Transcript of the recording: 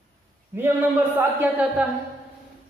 नियम नंबर 7 क्या कहता है?